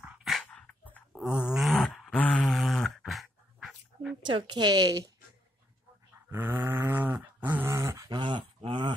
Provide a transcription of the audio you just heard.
It's okay.